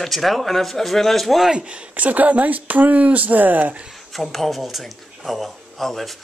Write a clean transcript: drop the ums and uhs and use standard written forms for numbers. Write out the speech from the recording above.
Checked it out and I've realised why. Because I've got a nice bruise there from pole vaulting. Oh well, I'll live.